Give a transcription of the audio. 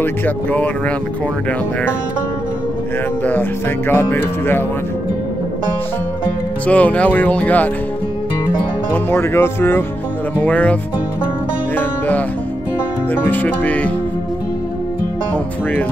Really kept going around the corner down there, and thank God made it through that one. So now we only got one more to go through that I'm aware of, and then we should be home free.